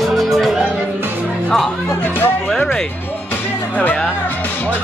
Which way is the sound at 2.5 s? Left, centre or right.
Centre.